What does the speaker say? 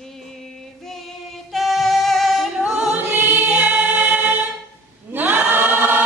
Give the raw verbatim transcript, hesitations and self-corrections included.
Живите, люди.